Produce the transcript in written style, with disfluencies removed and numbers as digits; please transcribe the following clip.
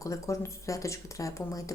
Коли кожну статуеточку треба помити.